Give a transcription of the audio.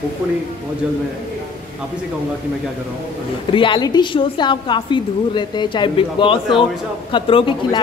Hopefully बहुत जल्द मैं आप ही से कहूँगा कि मैं क्या कर रहा हूँ अगला। रियलिटी शो से आप काफ़ी दूर रहते हैं, चाहे बिग बॉस हो, खतरों के खिलाड़ी।